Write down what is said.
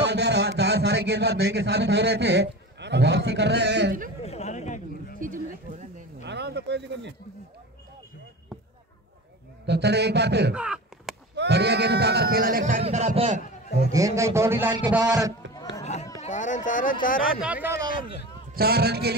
द्वारा जहां सारे गेंदबाज महंगे साबित हो रहे थे, वापसी कर रहे हैं। तो चले एक बार फिर बढ़िया गेंद उठाकर खेला लेफ्ट साइड की तरफ और गेंद गई बाउंड्री लाइन के बाहर। 4 रन, 4 रन, 4 रन, 4 रन के लिए।